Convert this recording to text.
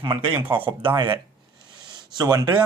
มันก็ยังพอคบได้แหละ ส่วนเรื่อ